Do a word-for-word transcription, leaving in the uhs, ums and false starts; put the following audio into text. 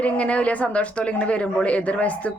ഇങ്ങനെ വലിയ സന്തോഷത്തോടെ ഇങ്ങനെ വരുമ്പോൾ എതിർവശത്ത്.